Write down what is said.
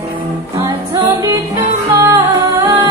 I don't need no.